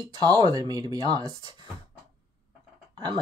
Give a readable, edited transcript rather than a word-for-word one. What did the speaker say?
Taller than me, to be honest. I'm